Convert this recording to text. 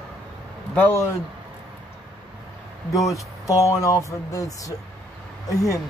Bella goes falling off of this him.